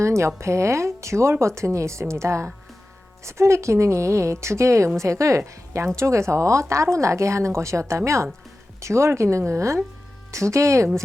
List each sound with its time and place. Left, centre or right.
0.0 s a woman's voice: right